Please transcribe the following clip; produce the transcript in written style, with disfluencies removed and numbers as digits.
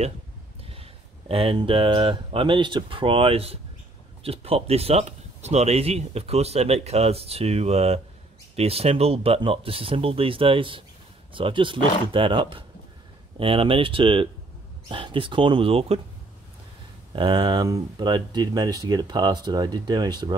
And I managed to prise, just pop this up. It's not easy. Of course, they make cars to be assembled but not disassembled these days. So I've just lifted that up, and I managed to, this corner was awkward, but I did manage to get it past it. I did damage the rubber.